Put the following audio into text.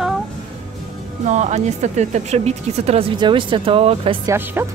No, a niestety te przebitki, co teraz widziałyście, to kwestia światła.